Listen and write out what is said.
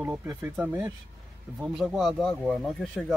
Perfeitamente. Vamos aguardar agora. Na hora que chegar